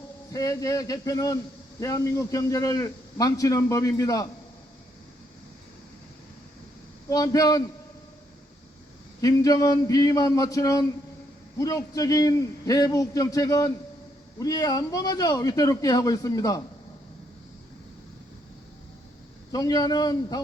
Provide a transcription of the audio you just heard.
세제 개편은 대한민국 경제를 망치는 법입니다. 또 한편 김정은 비위만 맞추는 굴욕적인 대북 정책은 우리의 안보마저 위태롭게 하고 있습니다. 존경하는